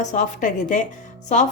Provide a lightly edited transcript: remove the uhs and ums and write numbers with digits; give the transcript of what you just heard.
ಸಾಫ್ಟಾಗಿದೆ. Soft.